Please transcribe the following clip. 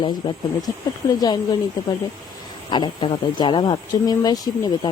আসবে আর তোমরা ঝটপট করে জয়েন করে নিতে পারবে। আর একটা কথা, যারা ভাবছো মেম্বারশিপ নেবে তারা